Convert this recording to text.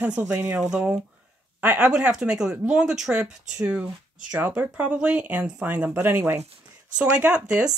Pennsylvania, although I would have to make a longer trip to Stroudsburg probably and find them. But anyway, so I got this.